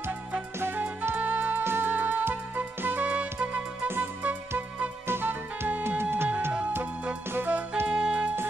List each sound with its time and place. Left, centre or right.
0.6 s music: right
1.6 s music: right
3.1 s music: right
3.8 s music: right
4.6 s music: right
5.0 s music: right
7.8 s music: centre